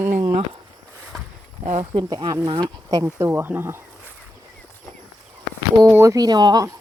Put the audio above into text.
นึงเนาะ แล้วขึ้นไปอาบน้ำแต่งตัวนะคะ โอ้ยพี่น้อง